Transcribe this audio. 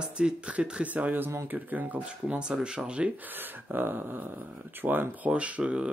Très très sérieusement quelqu'un quand tu commences à le charger. Tu vois, un proche.